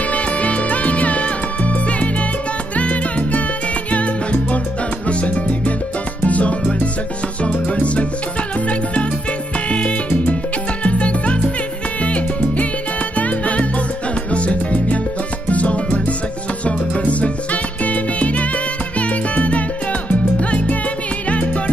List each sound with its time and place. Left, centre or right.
0.1 s music: left
2.7 s salsa music: left
3.9 s music: left
7.5 s music: left
9.7 s salsa music: left
10.8 s music: left
12.0 s salsa music: left
13.1 s music: left
14.3 s salsa music: left
15.5 s music: left
18.9 s salsa music: left
21.3 s music: left